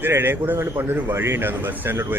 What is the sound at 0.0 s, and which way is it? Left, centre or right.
A man's voice, right.